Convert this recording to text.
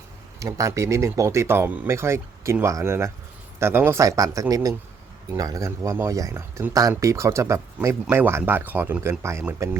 น้ำตาลปี๊บนิดนึงปกติต่อไม่ค่อยกินหวานนะแต่ต้องใส่ปั่นสักนิดนึงอีกหน่อยแล้วกันเพราะว่าหม้อใหญ่เนาะน้ำตาลปี๊บเขาจะแบบไม่หวานบาดคอจนเกินไปเหมือนเป็น